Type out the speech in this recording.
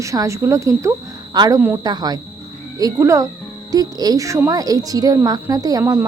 শাঁসগুলো কিন্তু আরও মোটা হয়। এগুলো ঠিক এই সময় এই চিড়ের মাখনাতেই আমার মা।